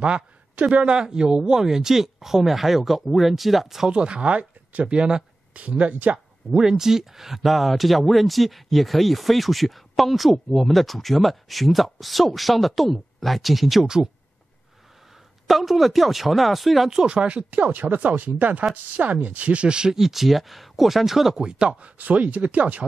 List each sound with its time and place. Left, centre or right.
0.0 s speech: right; by 3.9 s centre
3.9 s speech: right
6.1 s speech: centre
15.4 s speech: centre
17.0 s speech: right
17.5 s speech: right
20.0 s speech: centre
21.4 s speech: right